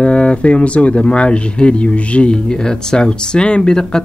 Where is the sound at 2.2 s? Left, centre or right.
Left.